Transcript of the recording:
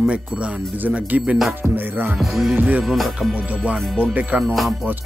Mekuran dizena gibe nak na Iran ulile ronda kamoja one bondeka no ampo.